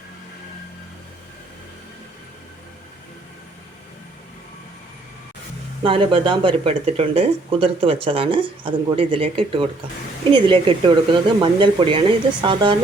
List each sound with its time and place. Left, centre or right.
5.8 s speech: right